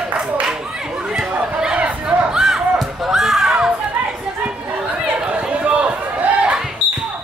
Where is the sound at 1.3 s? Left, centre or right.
Right.